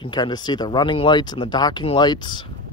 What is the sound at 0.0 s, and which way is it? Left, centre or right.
Speech, centre.